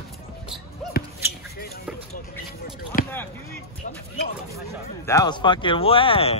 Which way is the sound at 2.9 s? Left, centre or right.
Left.